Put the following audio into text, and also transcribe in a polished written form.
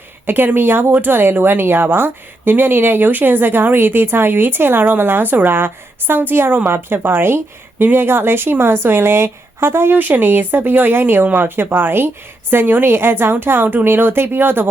အကယ်ဒမီရဖို့အတွက်လည်းလိုအပ်နေရပါ။မြင့်မြတ်နေတဲ့ရုပ်ရှင်ဇာတ်ကားတွေသေချာရွေးချယ်လာတော့မလားဆိုတာစောင့်ကြည့်ရတော့မှာဖြစ်ပါတယ်။မြင့်မြတ်ကလက်ရှိမှာဆိုရင်လည်းဟာသရုပ်ရှင်တွေဆက်ပြီးတော့ရိုက်နေဦးမှာဖြစ်ပါတယ်။ဇာတ်ညွှန်းတွေအကြောင်းထအောင်တူနေလို့သိပ်ပြီးတော့သ